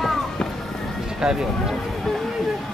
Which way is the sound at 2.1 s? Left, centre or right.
Centre.